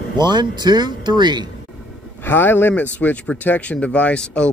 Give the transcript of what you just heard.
1, 2, 3. High limit switch protection device open.